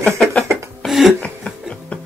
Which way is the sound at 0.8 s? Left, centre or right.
Centre.